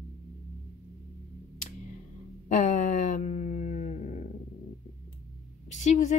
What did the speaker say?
Si vous